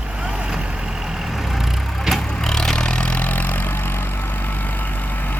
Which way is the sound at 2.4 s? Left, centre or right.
Centre.